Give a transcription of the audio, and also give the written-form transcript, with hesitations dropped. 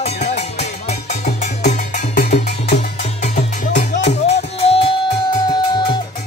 (no speech)